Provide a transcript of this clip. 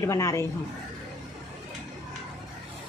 बना रही हूँ।